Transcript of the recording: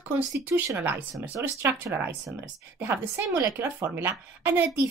Constitutional isomers or structural isomers. They have the same molecular formula and a